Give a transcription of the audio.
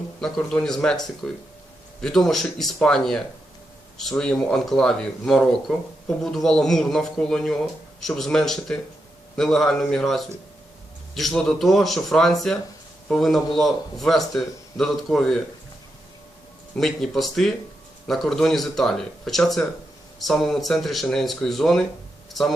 На кордоні з Мексикою. Відомо, що Іспанія в своєму анклаві в Марокко побудувала мур навколо нього, щоб зменшити нелегальну міграцію. Дійшло до того, що Франція повинна була ввести додаткові митні пости на кордоні з Італією. Хоча це в самому центрі Шенгенської зони, в самому